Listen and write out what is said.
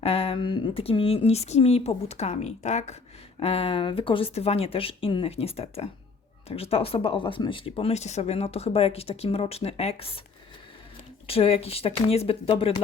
Takimi niskimi pobudkami, tak? Wykorzystywanie też innych niestety. Także ta osoba o Was myśli. Pomyślcie sobie, no to chyba jakiś taki mroczny ex, czy jakiś taki niezbyt dobry dla